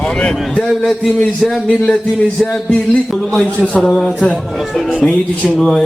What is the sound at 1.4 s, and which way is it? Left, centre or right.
A man's voice, centre.